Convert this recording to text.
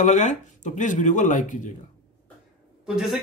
लगा है तो प्लीज वीडियो को लाइक कीजिएगा। तो जैसे।